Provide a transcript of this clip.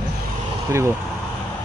그리고.